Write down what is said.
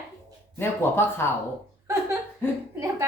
แนวกลัวผ้าขาว แนวก